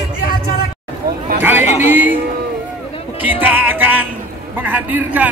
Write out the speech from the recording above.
Kali ini kita akan menghadirkan.